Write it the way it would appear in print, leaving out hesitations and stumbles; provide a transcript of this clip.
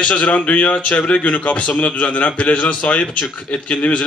5 Haziran Dünya Çevre Günü kapsamında düzenlenen Plajına Sahip Çık etkinliğimiz.